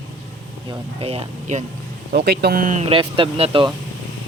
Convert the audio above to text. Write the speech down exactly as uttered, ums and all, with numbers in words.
Yun, kaya yun. Okay tong ref tab na to.